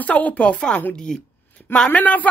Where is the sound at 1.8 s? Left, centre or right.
Left.